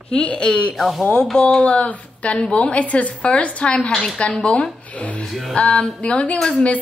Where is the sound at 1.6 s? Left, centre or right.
Left.